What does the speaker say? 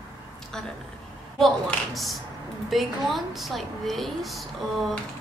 I don't know. What ones? Big ones like these or...